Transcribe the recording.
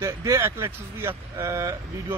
تہٕ بیٚیہِ اَکہِ لَٹہِ چھُس بہٕ یَتھ ویٖڈیو۔